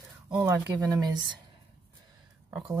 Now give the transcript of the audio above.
All I've given them is Rockal.